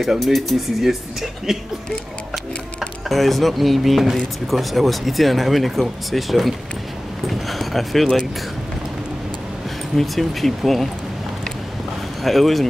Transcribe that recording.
Like I've not eaten since yesterday. It's not me being late because I was eating and having a conversation. I feel like meeting people. I always